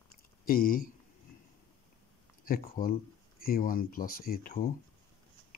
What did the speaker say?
E equal E1 plus E2.